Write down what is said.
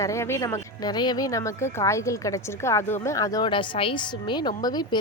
நிறையவே நமக்கு காய்கள் கிடச்சிருக்கு. அதுவுமே அதோட சைஸுமே ரொம்பவே.